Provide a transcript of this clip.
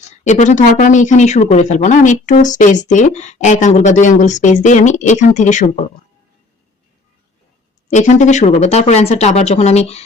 এ পর্যন্ত হওয়ার পর আমি এখানেই শুরু করে ফেলবো না, আমি একটু স্পেস দিয়ে, এক আঙ্গুল বা দুই আঙ্গুল স্পেস দিয়ে আমি এখান থেকে শুরু করব, এখান থেকে শুরু করবো। তারপর অ্যান্সারটা আবার যখন আমি